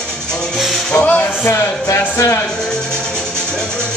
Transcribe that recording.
Come on. Fast head, fast head.